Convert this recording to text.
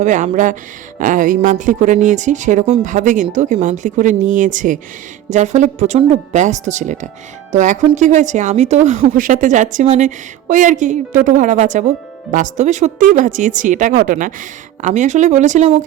আমরা এই মান্থলি করে নিয়েছি, সেরকমভাবে কিন্তু ওকে মান্থলি করে নিয়েছে, যার ফলে প্রচণ্ড ব্যস্ত ছেলেটা। তো এখন কি হয়েছে, আমি তো ওর সাথে যাচ্ছি মানে ওই আর কি টোটো ভাড়া বাঁচাবো, বাস্তবে সত্যিই বাঁচিয়েছি, এটা ঘটনা। আমি আসলে বলেছিলাম ওকে।